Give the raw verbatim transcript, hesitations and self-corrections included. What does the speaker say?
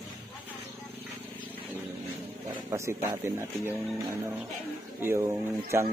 Ayun, para pasikatin natin yung ano, yung Chang.